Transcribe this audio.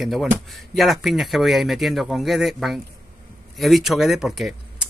Bueno, ya las piñas que voy a ir metiendo con Guede van... He dicho Guede porque